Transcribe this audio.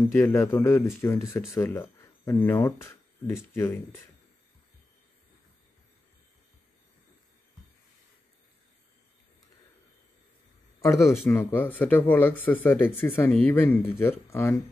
അല്ലാത്തതുകൊണ്ട് ഡിസ്ജോയിൻറ്റ് സെറ്റ്സും അല്ല, not disjoint. അടുത്ത ക്വസ്റ്റ്യൻ നോക്കുക. Set of all x such that x is an even integer and